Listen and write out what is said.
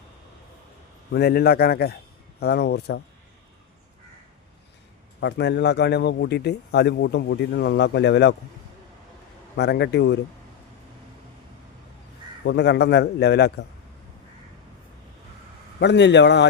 നമ്മൾ നെല്ലുണ്ടാക്കാനൊക്കെ അതാണ് ഓർച്ച. പാടത്ത് നെല്ലുണ്ടാക്കാൻ വേണ്ടി നമ്മൾ പൂട്ടിയിട്ട് ആദ്യം പൂട്ടും, പൂട്ടിയിട്ട് നന്നാക്കും, ലെവലാക്കും, മരം കെട്ടി ഊരും, ഒന്ന് കണ്ട ലെവലാക്കുക. ഇവിടെ നിന്നില്ല, അവിടെ.